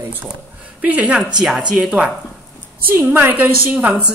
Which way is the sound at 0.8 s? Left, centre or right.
Centre.